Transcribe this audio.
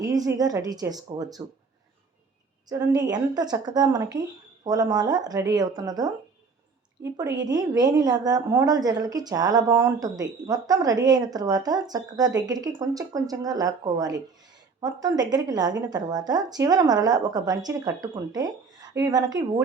ఈజీగా రెడీ చేసుకోవచ్చు. చూడండి ఎంత చక్కగా మనకి పూలమాల రెడీ అవుతున్నదో. ఇప్పుడు ఇది వేణిలాగా మోడల్ జడలకి చాలా బాగుంటుంది. మొత్తం రెడీ అయిన తర్వాత చక్కగా దగ్గరికి కొంచెం కొంచెంగా లాక్కోవాలి. మొత్తం దగ్గరికి లాగిన తర్వాత చివర మరలా ఒక బంచిని కట్టుకుంటే ఇవి మనకి.